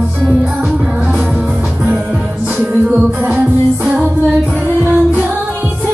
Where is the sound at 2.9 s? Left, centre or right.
Right.